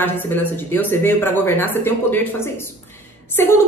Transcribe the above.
E semelhança de Deus, você veio para governar, você tem o poder de fazer isso. Segundo